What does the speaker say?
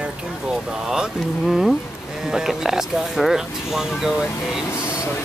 American Bulldog. Mm-hmm. Look at that And we just got him fur. not too long ago at Ace, so.